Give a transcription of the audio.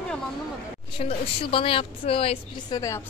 Bilmiyorum, anlamadım. Şimdi Işıl bana yaptığı o esprisi de yapsın.